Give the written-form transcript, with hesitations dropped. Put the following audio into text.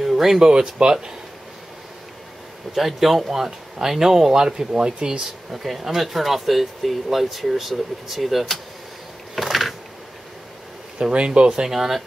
Rainbow its butt, which I don't want. I know a lot of people like these. Okay, I'm going to turn off the lights here so that we can see the rainbow thing on it.